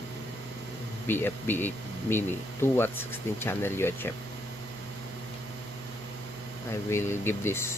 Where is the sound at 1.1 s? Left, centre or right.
Centre.